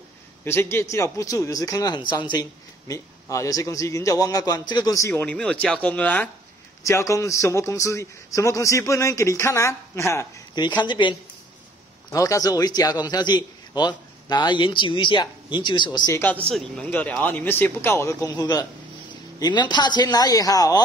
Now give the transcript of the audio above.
有些业进了不住，有时看看很伤心。你啊，有些东西人家忘个关，这个东西我里面有加工的啊，加工什么公司？什么东西不能给你看啊？啊，给你看这边，然后到时候我会加工下去，我拿研究一下，研究我写到这是你们的了啊，你们学不到我的功夫的，你们怕钱拿也好哦。